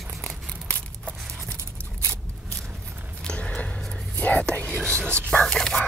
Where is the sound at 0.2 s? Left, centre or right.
Centre.